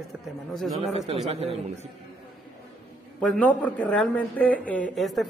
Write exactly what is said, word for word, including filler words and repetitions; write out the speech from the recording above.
Este tema, ¿no? O sea, es una No le afecta la imagen al responsabilidad. Municipio. Pues no, porque realmente eh, este